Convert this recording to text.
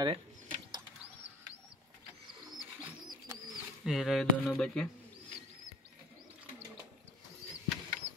ये रहे दोनों बच्चे।